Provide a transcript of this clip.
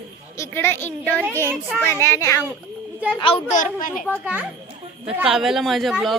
इकडं indoor games पण आहे आणि आउटडोर पण आहे. तर काव्याला माझ्या ब्लॉग.